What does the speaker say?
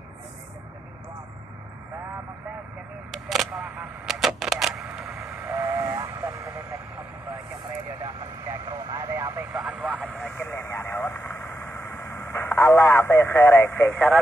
تستفيد واط. فممتاز، جميل جدا صراحة، يعني أحسن من انك تحط كم راديو داخل ال shack room، هذا يعطيك عن واحد من كلهم يعني. الله يعطيك خير يكفيك شر.